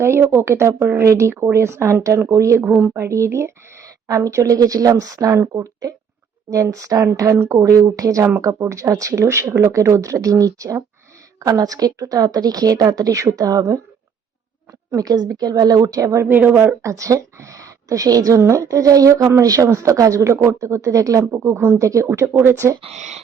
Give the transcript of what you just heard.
যাই হোক, ওকে তারপর রেডি করে স্নান টান করিয়ে ঘুম পাড়িয়ে দিয়ে আমি চলে গেছিলাম স্নান করতে। দেন স্নান টান করে উঠে জামা কাপড় যা ছিল সেগুলোকে রোদ্রে দিয়ে নিচ্ছিলাম, কারণ আজকে একটু তাড়াতাড়ি খেয়ে তাড়াতাড়ি শুতে হবে, because বিকেলবেলা উঠে আবার বেরোবার আছে, তো সেই জন্যই। তো যাই হোক, আমার এই সমস্ত কাজগুলো করতে করতে দেখলাম পুকু ঘুম থেকে উঠে পড়েছে।